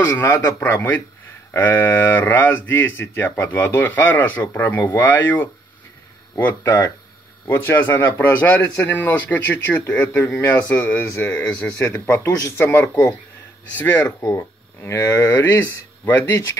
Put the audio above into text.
Надо промыть раз 10 я под водой хорошо промываю. Вот так. Вот сейчас она прожарится немножко, чуть-чуть. Это мясо с этим потушится, морковь. Сверху рис, водичка.